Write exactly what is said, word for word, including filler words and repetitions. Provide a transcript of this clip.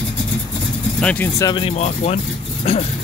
nineteen seventy Mach one.